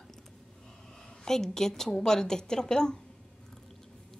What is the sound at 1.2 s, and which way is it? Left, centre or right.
A woman's voice, centre.